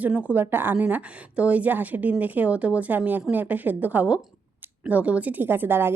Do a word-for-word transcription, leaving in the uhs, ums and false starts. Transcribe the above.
জন্য খুব একটা আনে না। তো ওই যে হাঁসের ডিম দেখে ও তো বলছে আমি এখনই একটা সেদ্ধ খাবো। তো ওকে বলছি ঠিক আছে দাঁড়া আগে।